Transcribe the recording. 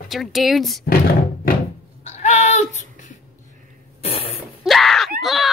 Your dudes. Ouch! Ah!